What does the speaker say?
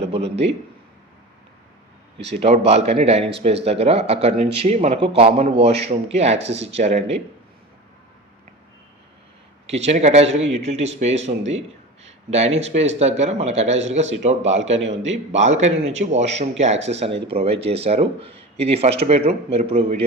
Available ఉంది. ఈ sit-out balcony dining space దగ్గర అక్కడ నుంచి మనకు కామన్ వాష్రూమ్కి యాక్సెస్ ఇచ్చారండి. కిచెన్కి అటాచ్డ్గా యూటిలిటీ స్పేస్ ఉంది. డైనింగ్ స్పేస్ దగ్గర మనకు అటాచ్డ్గా సిట్అవుట్ బాల్కనీ ఉంది. బాల్కనీ నుంచి వాష్రూమ్కి యాక్సెస్ అనేది ప్రొవైడ్ చేశారు. ఇది ఫస్ట్ బెడ్రూమ్. మీరు ఇప్పుడు వీడియో.